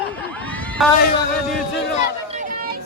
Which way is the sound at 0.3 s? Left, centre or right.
Centre.